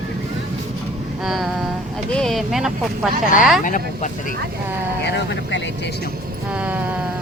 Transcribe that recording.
అది మినపప్పు పచ్చడా? మినపప్పు పచ్చడి, ఎర్ర మిరపకాయలు చేసినాం.